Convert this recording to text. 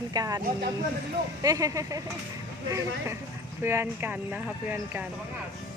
กัน เพื่อนกันนะคะเพื่อนกัน